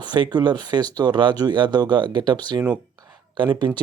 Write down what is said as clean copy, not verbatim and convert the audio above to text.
Peculiar ఫేస్తో రాజు యాదవ్గా getup Srinu కనిపించి.